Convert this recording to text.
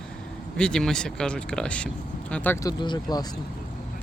Видимость, як кажуть, краще. А так тут дуже класно.